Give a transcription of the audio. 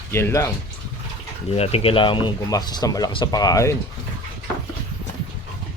Yan lang. Hindi natin kailangan gumastos ng malaki sa pakain.